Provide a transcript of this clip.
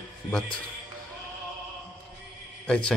But I changed.